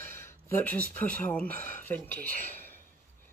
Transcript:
that was put on Vinted.